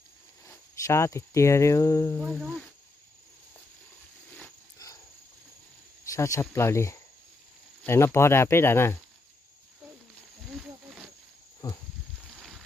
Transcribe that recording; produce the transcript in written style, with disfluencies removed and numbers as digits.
Sa thì tia đi. Sa sắp lại đi. Để nó bỏ ra bé đã nè.